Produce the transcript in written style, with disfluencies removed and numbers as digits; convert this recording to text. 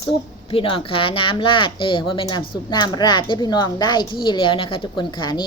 ซุปพี่น้องขา น้ำราด เออ บ่แม่นน้ำซุป น้ำราดเด้อพี่น้อง ได้ที่แล้วนะคะ ทุกคนขา นี่